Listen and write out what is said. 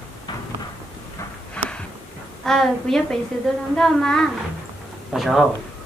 Kuv yog Peev Xwm tus hluas nkauj mas. Los zov.